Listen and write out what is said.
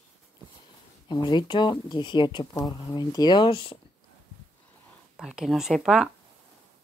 Hemos dicho 18 por 22. Para el que no sepa.